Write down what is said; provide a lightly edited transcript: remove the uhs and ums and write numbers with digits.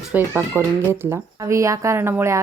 स्वयंपाक करून घेतला. या कारणामुळे.